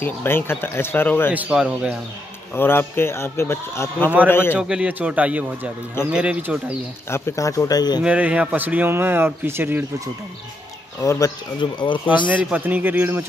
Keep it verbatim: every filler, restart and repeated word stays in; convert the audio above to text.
वहीं खत एक्सपायर हो गए? एक्सपायर हो गए। हाँ। और आपके आपके बच्चे आपके हमारे बच्चों के लिए चोट आई है बहुत ज़्यादा ही। हाँ, मेरे भी चोट आई है। आपके कहाँ चोट आई है? मेरे यहाँ पसलियों में और पीछे रीढ़ पे चोट आई है। और बच्चे जो और कोई? और मेरी पत्नी के रीढ़ में।